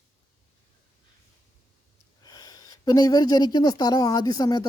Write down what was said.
പിന്നെ ഇവർ ജനിക്കുന്ന സ്ഥലം ആദ്യ സമയത്ത്.